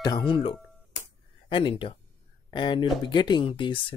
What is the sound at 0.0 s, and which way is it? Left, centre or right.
Speech, centre.